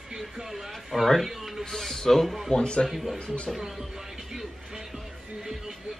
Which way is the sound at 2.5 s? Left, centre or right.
Left.